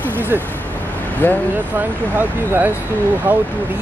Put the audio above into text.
To visit. Yeah. We are trying to help you guys to how to.